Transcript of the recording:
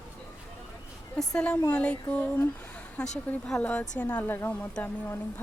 আসসালামু আলাইকুম, আশা করি ভালো আছেন। আল্লাহর রহমতে আমি অনেক।